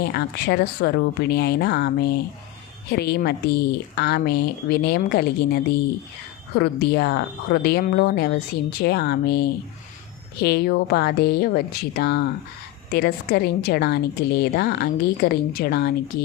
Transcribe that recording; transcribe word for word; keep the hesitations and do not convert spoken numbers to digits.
అక్షర స్వరూపిణి అయిన ఆమె. హ్రీమతి, ఆమె వినయం కలిగినది. హృదయ, హృదయంలో నివసించే ఆమె. హేయోపాదేయ వర్జిత, తిరస్కరించడానికి లేదా అంగీకరించడానికి.